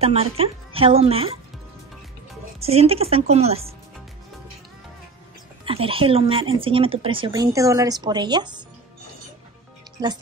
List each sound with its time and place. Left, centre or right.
0.0 s speech: centre
2.6 s speech: centre
5.7 s speech: centre
10.0 s speech: centre